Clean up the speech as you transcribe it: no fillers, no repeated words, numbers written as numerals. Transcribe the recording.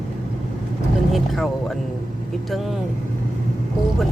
เพิ่นเฮ็ดข้าวอันอยู่เทิง ภูเพิ่น